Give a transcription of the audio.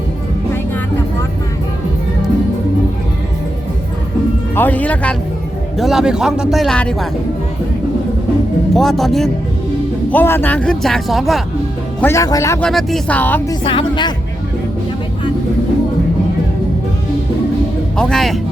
ไปงานกับบอสมา เอาอย่างนี้แล้วกัน เดี๋ยวเราไปคล้องตอนเต้ยลาดีกว่า เพราะว่าตอนนี้ เพราะว่านางขึ้นฉากสองก็คอยย่างคอยรับกันมาตี 2ตี 3มันนะ จะไม่ทัน เอาไง